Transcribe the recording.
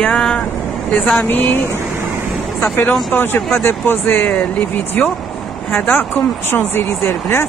Bien, les amis, ça fait longtemps que j'ai pas déposé les vidéos. هذا comme Champs-Élysées البنات.